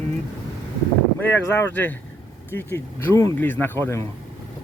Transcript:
Ми, як завжди, тільки джунглі знаходимо.